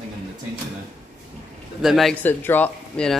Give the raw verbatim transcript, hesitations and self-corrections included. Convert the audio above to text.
In the tensioner. That makes it drop, you know.